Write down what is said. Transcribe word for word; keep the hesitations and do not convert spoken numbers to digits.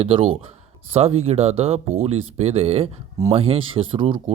ಇದ್ದರು. ಸಾವಿಗೀಡಾದ ಪೊಲೀಸ್ ಪೇದೆ ಮಹೇಶ್ ಹೆಸರೂರು.